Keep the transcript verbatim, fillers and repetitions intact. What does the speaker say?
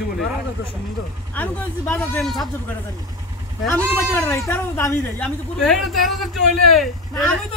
বারো হাজার তো সুন্দর। আমি কইছি বাজার দেন সাতশো টাকা জানি। আমি তো বাজার নাই, তেরো দামি দেই। আমি তো পুরো তেরো হাজার চলে। আমি তো।